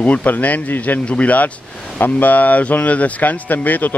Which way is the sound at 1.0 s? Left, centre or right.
Left.